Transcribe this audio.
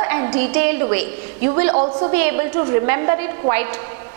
And detailed way. You will also be able to remember it quite.